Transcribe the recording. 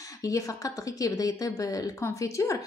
هي فقط غير كيبدا يطيب ال confiture.